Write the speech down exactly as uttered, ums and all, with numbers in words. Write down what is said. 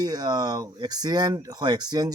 Accident হয়, accident.